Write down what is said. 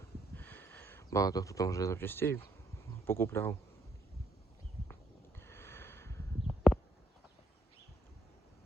Багато хто там вже запчастей покупляв.